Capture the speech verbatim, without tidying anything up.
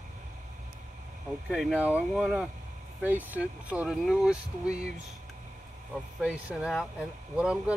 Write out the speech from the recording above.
Okay, now I want to face it so the newest leaves are facing out, and what I'm gonna